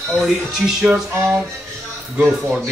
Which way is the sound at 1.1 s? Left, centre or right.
Right.